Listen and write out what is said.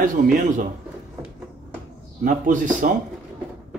Mais ou menos, ó, na posição.